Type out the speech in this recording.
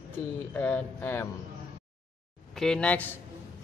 TNM. Okay, next.